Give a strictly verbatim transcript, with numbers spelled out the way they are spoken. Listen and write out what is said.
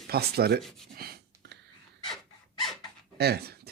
Pasları. Evet.